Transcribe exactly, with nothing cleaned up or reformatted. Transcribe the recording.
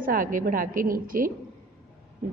सा आगे बढ़ा के नीचे।